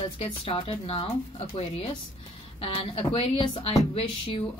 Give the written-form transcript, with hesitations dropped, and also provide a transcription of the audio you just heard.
Let's get started now, Aquarius. And Aquarius, I wish you